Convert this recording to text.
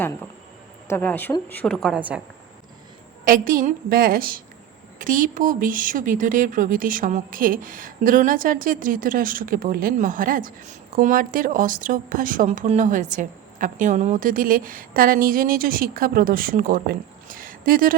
জানব। তবে আসুন শুরু করা যাক। একদিন ব্যাস কৃপ ও বিশ্ববিদুরের প্রভৃতি সমক্ষে দ্রোণাচার্যের ধৃতরাষ্ট্রকে বললেন, মহারাজ, কুমারদের অস্ত্র অভ্যাস সম্পূর্ণ হয়েছে। আপনি অনুমতি দিলে তারা নিজ নিজ শিক্ষা প্রদর্শন করবেন। ধৃতরাষ্ট্র।